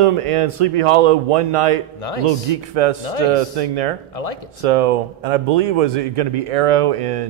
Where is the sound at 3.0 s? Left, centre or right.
Left.